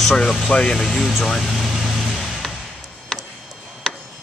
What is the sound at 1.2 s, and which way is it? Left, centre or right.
Vehicle, centre.